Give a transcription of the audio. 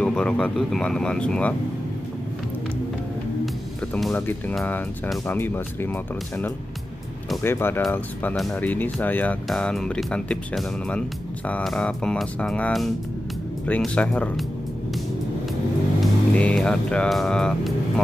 Wabarakatuh teman-teman semua. Bertemu lagi dengan channel kami, Basri Motor Channel. Oke, pada kesempatan hari ini saya akan memberikan tips ya teman-teman, cara pemasangan ring seher. Ini ada.